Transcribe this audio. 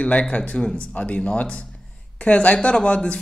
Like cartoons, are they not? Because I thought about this.